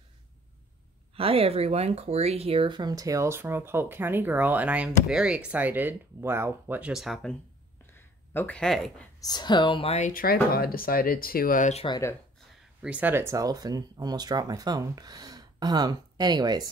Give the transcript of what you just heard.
Hi everyone, Corey here from Tales from a Polk County Girl, and I am very excited. Wow, what just happened? Okay, so my tripod decided to try to reset itself and almost dropped my phone. Anyways.